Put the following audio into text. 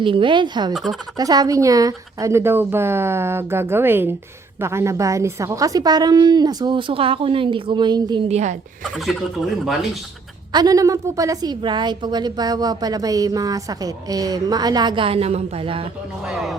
Well, sabi ko. Tapos sabi niya, ano daw ba gagawin? Baka nabanis ako. Kasi parang nasusuka ako na hindi ko maintindihan. Kasi totoo yun, balis. Ano naman po pala si Bri, pag halimbawa pala may mga sakit, eh, maalaga naman pala. Totoo naman yun.